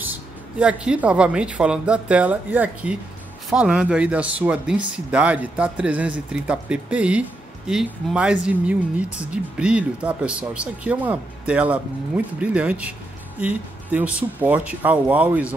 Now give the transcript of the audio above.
E aqui novamente falando da tela e aqui falando aí da sua densidade, tá? 330 ppi e mais de 1000 nits de brilho, tá, pessoal? Isso aqui é uma tela muito brilhante e tem o suporte ao Always.